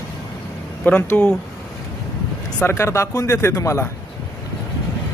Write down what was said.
परंतु सरकार दाखवून देते तुम्हाला.